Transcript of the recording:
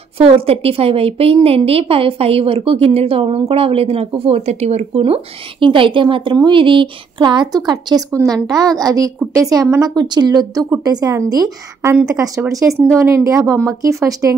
4:35 అయిపోయిందండి. 5 వరకు గిన్నెలు తోమడం కూడా అవ్వలేదు నాకు, 4:30 వరకును. ఇంకైతే మాత్రము ఇది క్లాత్ కట్ చేసుకుందంట, అది కుట్టేసే అమ్మ నాకు చిల్లొద్దు కుట్టేసే అంది. అంత కష్టపడి చేసిందోనండి ఆ బొమ్మకి. First time.